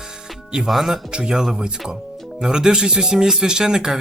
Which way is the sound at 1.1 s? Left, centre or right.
Centre.